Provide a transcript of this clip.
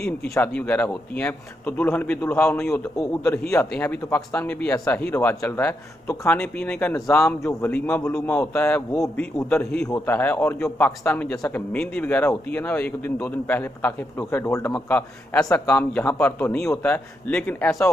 इनकी शादी वगैरह होती हैं, तो दुल्हन भी दुल्हा नहीं उधर ही आते हैं। अभी तो पाकिस्तान में भी ऐसा ही रिवाज चल रहा है। तो खाने पीने का निज़ाम जो वलीमा वलूमा होता है वो भी उधर ही होता है। और जो पाकिस्तान में जैसा कि मेहंदी वगैरह होती है ना, एक दिन दो दिन पहले पटाखे पटूखे ढोल डमक का, ऐसा काम यहाँ पर तो नहीं होता है, लेकिन ऐसा।